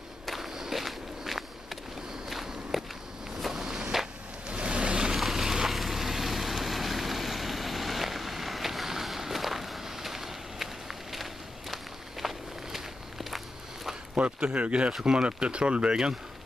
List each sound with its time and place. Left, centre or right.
0.3 s walk: centre
4.5 s vehicle: right
5.1 s vehicle: centre
11.7 s walk: centre
14.1 s speech: right